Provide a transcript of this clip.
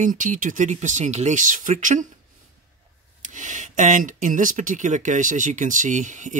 20 to 30% less friction. And in this particular case, as you can see,